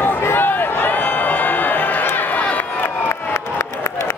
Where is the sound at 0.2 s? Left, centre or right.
Left.